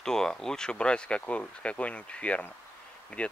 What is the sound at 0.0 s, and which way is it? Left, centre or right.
Speech, centre.